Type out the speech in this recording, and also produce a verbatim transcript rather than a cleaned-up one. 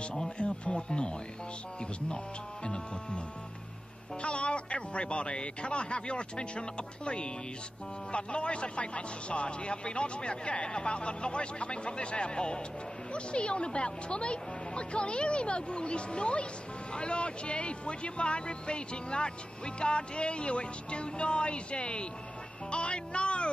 On airport noise. He was not in a good mood. Hello, everybody. Can I have your attention, please? The Noise Abatement Society have been on to me again about the noise coming from this airport. What's he on about, Tommy? I can't hear him over all this noise. Hello, Chief. Would you mind repeating that? We can't hear you. It's too noisy. I know!